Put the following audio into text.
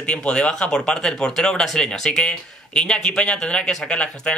Tiempo de baja por parte del portero brasileño. Así que Iñaki Peña tendrá que sacar las castañas.